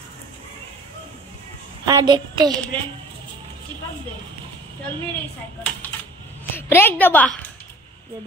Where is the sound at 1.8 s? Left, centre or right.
Centre.